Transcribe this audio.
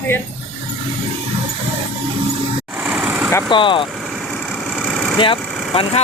ครับก็ เนี่ยครับปั่นข้าว